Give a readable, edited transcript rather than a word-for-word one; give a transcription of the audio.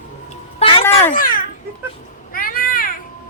Hello.